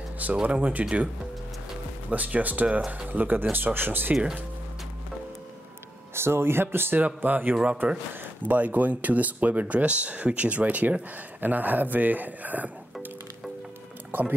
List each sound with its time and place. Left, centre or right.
0.2 s speech: right
2.0 s speech: right
4.1 s speech: right
6.1 s speech: right
7.2 s speech: right
14.1 s speech: right